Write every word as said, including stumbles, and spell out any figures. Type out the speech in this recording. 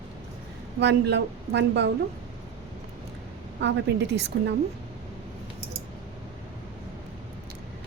One బ్లౌ one bowl ఆవపిండి తీసుకున్నాము.